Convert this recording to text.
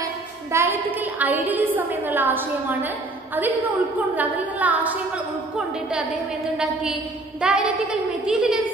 Dialectical idealism എന്നുള്ള ആശയമാണ്. അതിൽ നിന്നുള്ള ആശയങ്ങൾ ഉൾക്കൊണ്ടിട്ട് അദ്ദേഹം എന്തുണ്ടാക്കി? Dialectical materialism.